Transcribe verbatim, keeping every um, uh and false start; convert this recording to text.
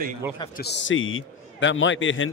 We'll have to see. That might be a hint.